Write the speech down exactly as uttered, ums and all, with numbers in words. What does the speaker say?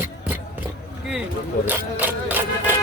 কি?